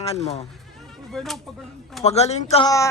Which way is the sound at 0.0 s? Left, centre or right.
Left.